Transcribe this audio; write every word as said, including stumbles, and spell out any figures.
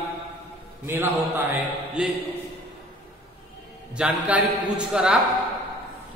मेला होता है, ले जानकारी पूछकर आप।